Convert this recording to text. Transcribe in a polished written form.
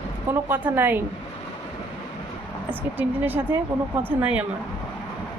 কোনো কথা নাই আজকে টিনটিনের সাথে, কোনো কথা নাই আমার।